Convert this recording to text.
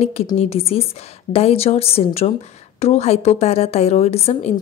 Kidney disease, DiGeorge syndrome, true hypoparathyroidism in